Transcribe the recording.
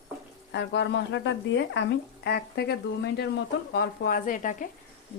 আর গরম মশলাটা দিয়ে আমি 1 থেকে 2 মিনিটের মতন অল্প আঁচে এটাকে